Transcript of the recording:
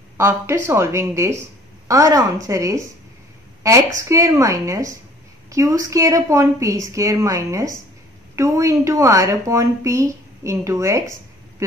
After solving this, our answer is x square minus q square upon p square minus 2 into r upon p into x.